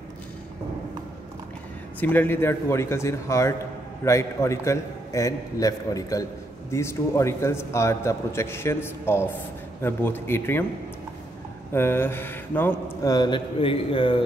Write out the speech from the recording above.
Similarly, there are two auricles in heart, right auricle and left auricle. These two auricles are the projections of both atrium. Now let me